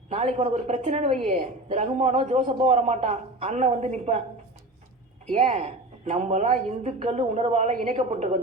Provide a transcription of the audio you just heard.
நாளைக்கு உனக்கு ஒரு பிரச்சனைன்னு வையே, இந்த ரகுமானோ ஜோசப்போ வரமாட்டான், அண்ணன் வந்து நிற்பேன். ஏன் நம்மளாம் இந்துக்கள் உணர்வால் இணைக்கப்பட்டிருக்கோம்.